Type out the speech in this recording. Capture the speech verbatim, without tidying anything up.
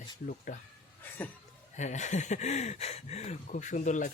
লুকটা। হ্যাঁ, খুব সুন্দর লাগছে।